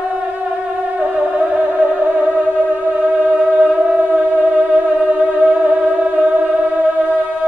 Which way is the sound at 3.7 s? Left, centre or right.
Right.